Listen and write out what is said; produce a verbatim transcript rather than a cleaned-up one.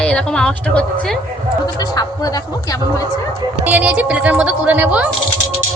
এরকম আওয়াজটা হচ্ছে। সাফ করে দেখাবো কেমন হয়েছে। নিয়ে নিয়েছি, প্লেটের মধ্যে তুলে নেব।